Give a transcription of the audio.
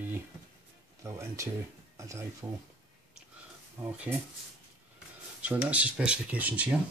Built into a dipole. Okay, so that's the specifications here.